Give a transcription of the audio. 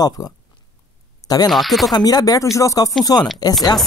Ó. Tá vendo? Aqui eu tô com a mira aberta, o giroscópio funciona. É